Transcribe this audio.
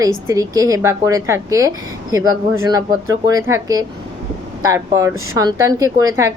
স্ত্রীকে হেবা করে থাকে, হেবা ঘোষণাপত্র করে থাকে, তারপর সন্তানকে করে থাকে।